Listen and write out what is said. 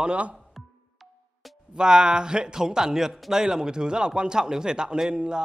Nữa. Và hệ thống tản nhiệt, đây là một cái thứ rất là quan trọng để có thể tạo nên.